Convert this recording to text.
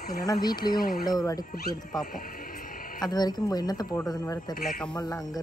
இல்லைன்னா வீட்லேயும் உள்ள ஒரு வாட்டி குட்டி எடுத்து பார்ப்போம். அது வரைக்கும் என்னத்தை போடுறதுன்னு வேறு தெரில. கம்மல்லாம் அங்கே.